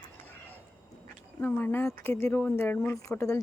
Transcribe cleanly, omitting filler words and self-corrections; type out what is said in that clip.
ನಮ್ಮ ಅಣ್ಣ ಅತ್ತಿಗೆದಿರು ಒಂದು ಎರಡು ಮೂರು ಫೋಟೋದಲ್ಲಿ.